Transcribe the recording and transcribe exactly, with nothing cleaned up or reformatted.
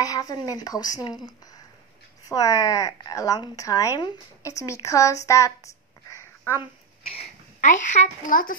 I haven't been posting for a long time. It's because that um I had lots of